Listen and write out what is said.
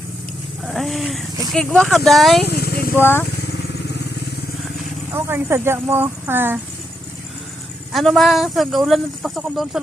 Ikigwa ka, day. Ikigwa. Ano kang sadya mo, ha? Ano ma, sa ulan na pasok ko doon sa.